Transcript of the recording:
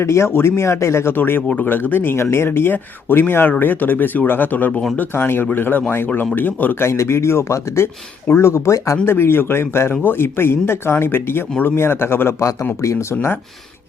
நேரடியாக உரிமையாட்ட இலக்கத்தோடையே போட்டு கிடக்குது. நீங்கள் நேரடியாக உரிமையாளருடைய தொலைபேசி ஊடாக தொடர்பு கொண்டு காணிகள் வீடுகளை வாங்கிக் கொள்ள முடியும். ஒரு இந்த வீடியோவை பார்த்துட்டு உள்ளுக்கு போய் அந்த வீடியோக்களையும் பாருங்கோ. இப்போ இந்த காணி பற்றிய முழுமையான தகவலை பார்த்தோம் அப்படின்னு சொன்னால்,